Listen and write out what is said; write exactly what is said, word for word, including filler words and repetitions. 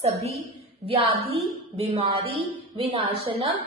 सभी, व्याधि बीमारी, विनाशनम।